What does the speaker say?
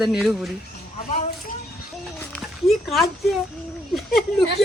নেড়ু বুড়ি। কি কাঁদছে।